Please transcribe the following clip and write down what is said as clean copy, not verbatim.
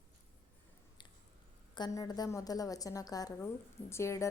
ಕನ್ನಡದ ಮೊದಲ ವಚನಕಾರರು ಜೇಡರ.